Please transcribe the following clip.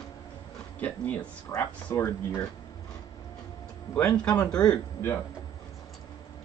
Get me a scrap sword gear. Gwen's coming through. Yeah.